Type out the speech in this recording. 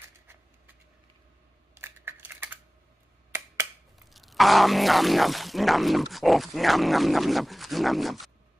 Nom, nom, nom, nom, oh, nom, nom, nom, nom, nom, nom.